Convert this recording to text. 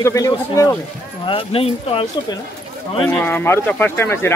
તો પહેલી વખત આવ્યો કે? હા, નહીં, એમ તો આવતો પહેલા. મારું તો ફર્સ્ટ ટાઈમ છે.